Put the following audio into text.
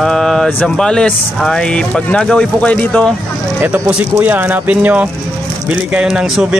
Zambales ay pag nagawi po kayo dito, ito po si Kuya, hanapin nyo, bili kayo ng souvenir.